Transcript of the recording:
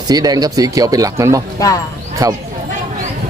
สีแดงกับสีเขียวเป็นหลักนั้นบ่ จ้า ครับ